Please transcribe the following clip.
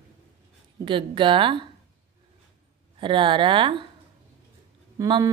गग्गा, रारा, मम्मा।